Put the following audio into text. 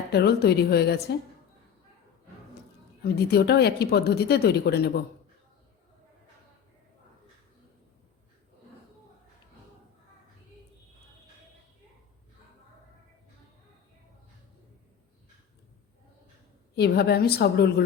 একটা রোল তৈরি হয়ে গেছে। আমি দ্বিতীয়টাও একই পদ্ধতিতে তৈরি করে নেব। এইভাবে আমি সব রোলগুলো।